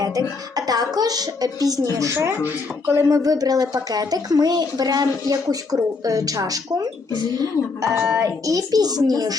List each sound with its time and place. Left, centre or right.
0.5 s speech: right
2.4 s a sound: right
3.2 s speech: right
7.9 s speech: right